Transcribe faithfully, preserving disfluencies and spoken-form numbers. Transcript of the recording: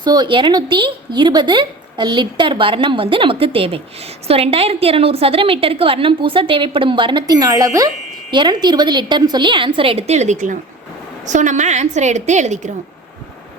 So இரநூத்தி இருபது litre வர்ணம் வந்து நமக்கு தேவை. ஸோ ரெண்டாயிரத்தி இரநூறு சதுர மீட்டருக்கு வர்ணம் பூச தேவைப்படும் வர்ணத்தின் அளவு இரநூத்தி இருபது லிட்டர்னு சொல்லி ஆன்சரை எடுத்து எழுதிக்கலாம். ஸோ நம்ம ஆன்சரை எடுத்து எழுதிக்கிறோம்.